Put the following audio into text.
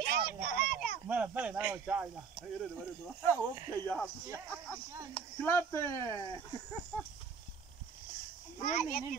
Mara pere na chai na. Okay, yaar. Clapping.